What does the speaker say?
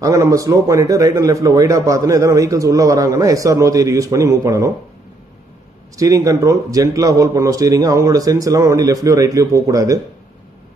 அங்கே நம்ம ஸ்லோ பண்ணிட்டு ரைட் அண்ட் லெஃப்ட்டில் வைடாக பார்த்துன்னு எதனா வெஹிக்கிள்ஸ் உள்ள வராங்கன்னா SR no theory use பண்ணி மூவ் பண்ணணும். ஸ்டீரிங் கண்ட்ரோல் ஜென்டலாக ஹோல்ட் பண்ணணும் ஸ்டீரிங். அவங்களோட சென்ஸ் இல்லாமல் வண்டி லெஃப்ட்லையோ ரைட்லையோ போகக்கூடாது.